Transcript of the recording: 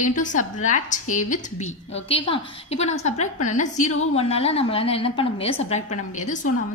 To subtract A with B. ஓகேவா? இப்போ நான் சப்ராக்ட் பண்ணேன்னா 0 1ஆல் நம்மளால என்ன பண்ண முடியாது, சப்ராக்ட் பண்ண முடியாது. ஸோ நான்